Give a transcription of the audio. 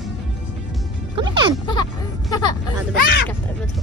Kom igen! Ja, du bara skrattar.